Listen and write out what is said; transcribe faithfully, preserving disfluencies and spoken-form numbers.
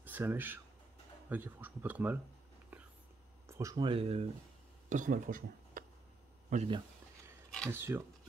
C'est la mèche. Ok, franchement pas trop mal. Franchement, elle est pas trop mal, franchement. Moi j'aime bien. Bien sûr.